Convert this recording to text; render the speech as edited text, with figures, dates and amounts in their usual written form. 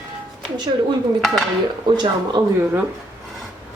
Şimdi şöyle uygun bir tavayı ocağıma alıyorum.